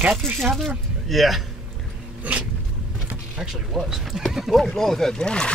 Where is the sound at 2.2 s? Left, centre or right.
Right.